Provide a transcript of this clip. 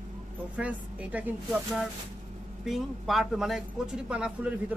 তো ফ্রেন্ডস, এটা কিন্তু আপনার পিঙ্ক পার্পল মানে কচুরি পানা ফুলের ভিতরে।